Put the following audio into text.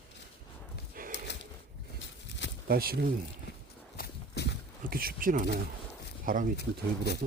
날씨는 그렇게 춥진 않아요. 바람이 좀 덜 불어서.